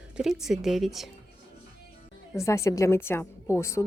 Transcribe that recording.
39. Засіб для миття посуду.